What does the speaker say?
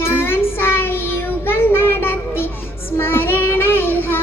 അവൻ സയ്യുകൾ നടത്തി സ്മരണയിൽ.